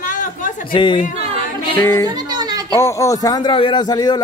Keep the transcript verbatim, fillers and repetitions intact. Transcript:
Sí, sí. O, o Sandra hubiera salido la